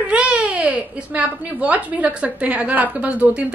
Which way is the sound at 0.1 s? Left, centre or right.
Centre.